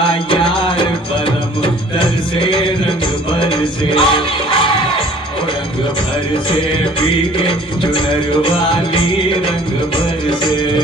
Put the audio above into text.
यार बलम तरसे रंग बरसे, ओ रंग भर से भीगे चुनर वाली रंग भर से।